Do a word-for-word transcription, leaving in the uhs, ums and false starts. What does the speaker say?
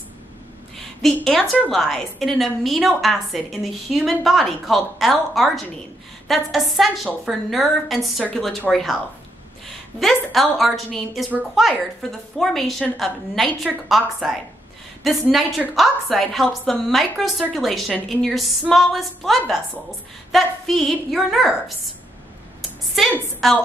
The answer lies in an amino acid in the human body called L-arginine that's essential for nerve and circulatory health. This L-arginine is required for the formation of nitric oxide. This nitric oxide helps the microcirculation in your smallest blood vessels that feed your nerves. Since L